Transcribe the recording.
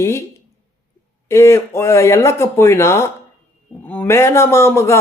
వెళ్ళకపోయినా మేనమామగా.